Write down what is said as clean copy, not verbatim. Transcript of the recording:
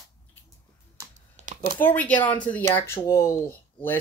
Before we get on to the actual list